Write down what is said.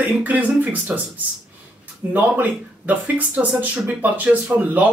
Increase in fixed assets. Normally, the fixed assets should be purchased from long.